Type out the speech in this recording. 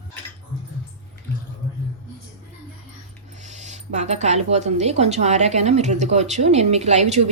బాగా కాలిపోతుంది. కొంచెం ఆరాకైనా మీరు రుద్దుకోవచ్చు. నేను మీకు లైవ్.